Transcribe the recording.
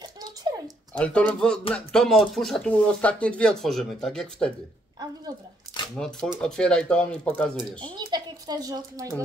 No otwieraj. Ale to ma otwórz, a tu ostatnie dwie otworzymy, tak jak wtedy. A no dobra. No otwieraj to i pokazujesz. A nie tak jak wtedy, że okno.